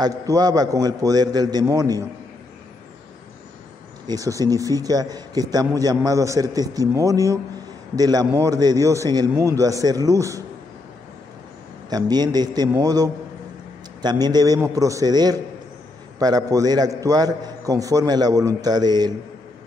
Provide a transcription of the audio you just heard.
Actuaba con el poder del demonio. Eso significa que estamos llamados a ser testimonio del amor de Dios en el mundo, a hacer luz. También de este modo, también debemos proceder para poder actuar conforme a la voluntad de Él.